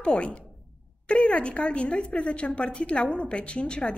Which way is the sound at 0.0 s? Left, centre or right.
Left.